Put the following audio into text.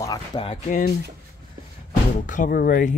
Lock back in. A little cover right here.